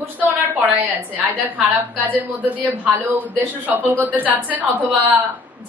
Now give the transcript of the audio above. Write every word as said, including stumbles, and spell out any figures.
তো ওনার পড়াই আছে, আইদার খারাপ কাজের মধ্যে দিয়ে ভালো উদ্দেশ্য সফল করতে চাচ্ছেন অথবা।